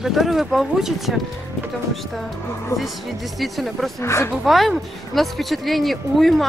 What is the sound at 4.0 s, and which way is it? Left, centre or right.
Speech, left.